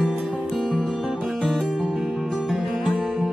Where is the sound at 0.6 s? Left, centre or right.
Centre.